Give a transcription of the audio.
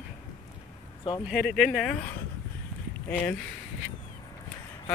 So I'm headed there now, and